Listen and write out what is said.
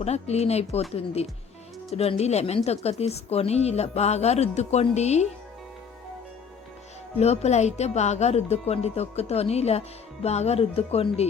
కూడా క్లీన్ అయిపోతుంది. చూడండి, లెమన్ తొక్క తీసుకొని ఇలా బాగా రుద్దుకోండి. లోపల అయితే బాగా రుద్దుకోండి, తొక్కుతోని ఇలా బాగా రుద్దుకోండి.